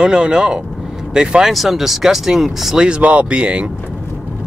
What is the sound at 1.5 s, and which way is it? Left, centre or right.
Speech, centre.